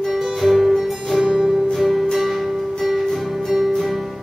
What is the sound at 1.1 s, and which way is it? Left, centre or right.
Music, centre.